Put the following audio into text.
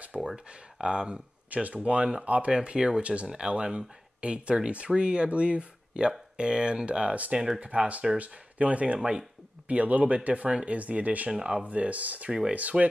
Board. Just one op amp here, which is an LM833, I believe. Yep, and standard capacitors. The only thing that might be a little bit different is the addition of this three-way switch.